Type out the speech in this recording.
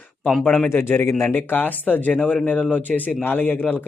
పంపడం అయితే జరిగిందండి. కాస్త జనవరి నెలలో వచ్చేసి 4 ఎకరాలు.